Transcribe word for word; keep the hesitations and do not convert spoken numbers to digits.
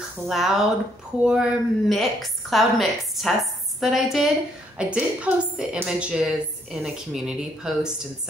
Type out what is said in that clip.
Cloudpour mix, cloud mix tests that I did. I did post the images in a community post, and so